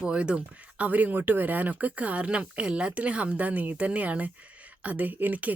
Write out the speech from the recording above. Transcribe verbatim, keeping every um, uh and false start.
പോയതും അവരിങ്ങോട്ട് വരാനൊക്കെ കാരണം എല്ലാത്തിനും ഹംദ നീ തന്നെയാണ്. അതെ, എനിക്ക്.